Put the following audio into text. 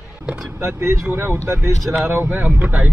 जितना तेज हो रहा है उतना तेज चला रहा हूँ मैं, हमको टाइम।